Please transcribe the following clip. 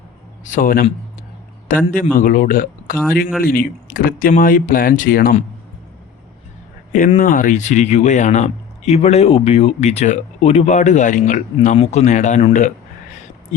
സോനം തന്റെ മകളോട് കാര്യങ്ങൾ ഇനി കൃത്യമായി പ്ലാൻ ചെയ്യണം എന്ന് അറിയിച്ചിരിക്കുകയാണ്. ഇവളെ ഉപയോഗിച്ച് ഒരുപാട് കാര്യങ്ങൾ നമുക്ക് നേടാനുണ്ട്.